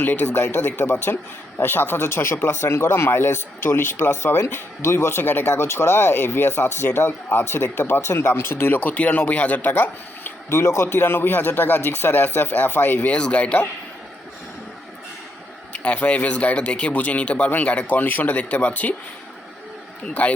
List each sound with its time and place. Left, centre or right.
0.0 s speech: left
5.6 s speech: left
10.5 s speech: left
10.8 s speech: left
13.1 s speech: centre
15.7 s speech: centre
20.2 s speech: left